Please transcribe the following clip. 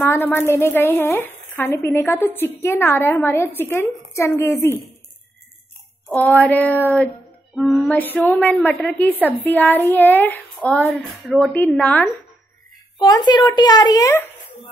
सामान वामान लेने गए हैं खाने पीने का। तो चिकन आ रहा है हमारे यहाँ, चिकन चंगेजी और मशरूम एंड मटर की सब्जी आ रही है और रोटी नान। कौन सी रोटी आ रही है?